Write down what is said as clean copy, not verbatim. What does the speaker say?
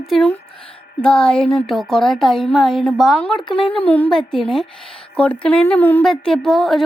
ത്തിനും ഇതായിന് കേട്ടോ. കുറേ ടൈം ആയിന്. ബാങ്ക് കൊടുക്കുന്നതിന് മുമ്പ് എത്തിയാണ്. കൊടുക്കുന്നതിന് മുമ്പ് എത്തിയപ്പോൾ ഒരു